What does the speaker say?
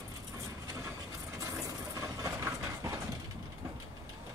(no speech)